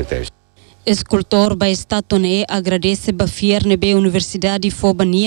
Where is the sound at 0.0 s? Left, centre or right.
Centre.